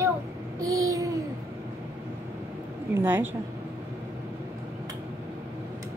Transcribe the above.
Elijah.